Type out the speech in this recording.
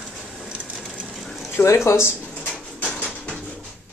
If you let it close.